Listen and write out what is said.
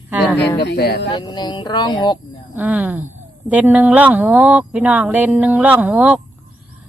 เด่นหนึ่งกับแปด เป็นหนึ่งรองหก เด่นหนึ่งร่องหกพี่น้องเด่นหนึ่งร่องหก